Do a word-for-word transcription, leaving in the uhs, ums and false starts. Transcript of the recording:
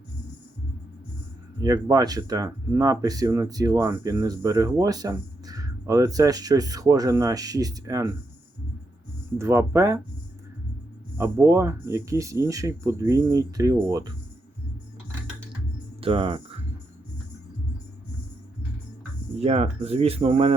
Як бачите, написів на цій лампі не збереглося, але це щось схоже на шість Н два П або якийсь інший подвійний тріод. Так. Я, звісно, в мене